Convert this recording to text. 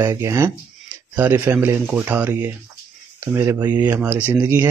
रह गया हैं, सारी फैमिली इनको उठा रही है। तो मेरे भाई, ये हमारी ज़िंदगी है।